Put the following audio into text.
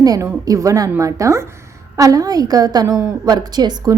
నేను ఇవ్వను అనమాట. అలా ఇక తను వర్క్ చేసుకుంటూ.